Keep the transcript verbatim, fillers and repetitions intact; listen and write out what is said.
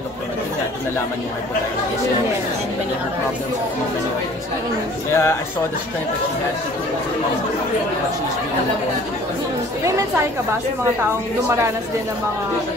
Yun nga, doon nalaman yung hypothyroidism and liver problems and many others. Kaya I saw the strength that she had to overcome what she's been going through. May mensahe ka ba sa mga taong dumaranas din ng mga